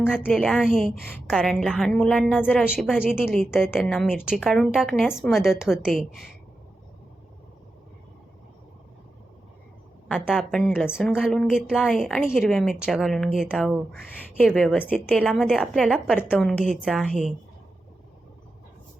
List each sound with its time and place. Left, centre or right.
0.1 s a woman's voice: centre
10.1 s a woman's voice: centre